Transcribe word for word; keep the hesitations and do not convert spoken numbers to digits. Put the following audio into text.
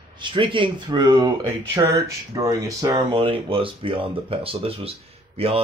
Streaking through a church during a ceremony was beyond the pale. So this was beyond.